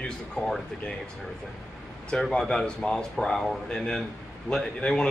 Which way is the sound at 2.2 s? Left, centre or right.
Centre.